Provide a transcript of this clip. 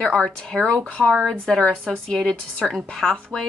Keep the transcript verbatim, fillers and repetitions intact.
There are tarot cards that are associated to certain pathways.